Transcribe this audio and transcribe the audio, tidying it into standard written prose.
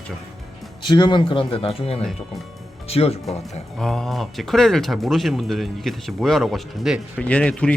지금은 그런데 나중에는 조금 지어줄 것 같아요. 아, 이제 크레를 잘 모르시는 분들은 이게 대체 뭐야 라고 하실 텐데 얘네 둘이.